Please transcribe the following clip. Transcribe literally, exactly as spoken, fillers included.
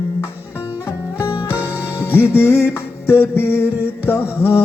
Gidip de bir daha.